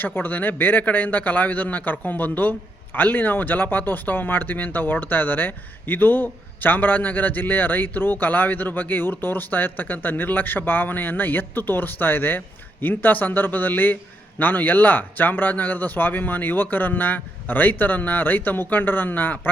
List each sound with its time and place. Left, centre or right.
0.0 s speech: left